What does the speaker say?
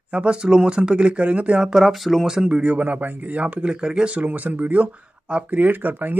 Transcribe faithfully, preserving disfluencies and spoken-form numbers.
यहाँ पर slow motion पर क्लिक करेंगे तो यहाँ पर आप slow motion video बना पाएंगे। यहाँ पर क्लिक करके slow motion video आप क्रिएट कर पाएंगे।